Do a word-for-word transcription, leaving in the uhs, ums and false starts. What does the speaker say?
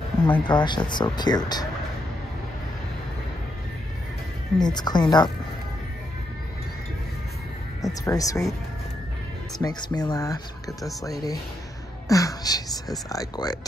Oh my gosh, that's so cute. It needs cleaned up. That's very sweet. This makes me laugh. Look at this lady. She says, I quit.